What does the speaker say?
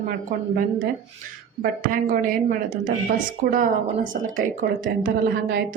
ಮಾಡ್ಕೊಂಡು ಬಂದೆ. But thank god, ಏನು ಮಾಡೋದು ಅಂತ, ಬಸ್ ಕೂಡ ಒಂದೊಂದು ಸಲ ಕೈ ಕೊಡುತ್ತೆ ಅಂತಾರಲ್ಲ, ಹಾಗಾಯಿತು.